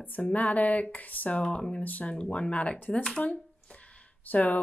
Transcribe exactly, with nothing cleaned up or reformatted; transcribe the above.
Some Matic. So I'm gonna send one Matic to this one. So